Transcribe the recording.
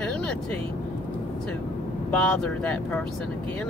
Opportunity to bother that person again.